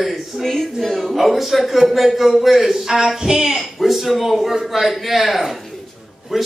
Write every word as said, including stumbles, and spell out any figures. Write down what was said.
Please do. I wish I could make a wish. I can't. Wishing won't work right now.